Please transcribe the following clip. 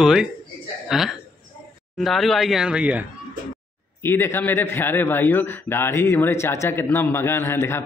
ओए, हाँ? दारू आई गए हैं भैया। ये देखा मेरे प्यारे भाइयों, दाढ़ी हमारे चाचा कितना मगन है। देखा।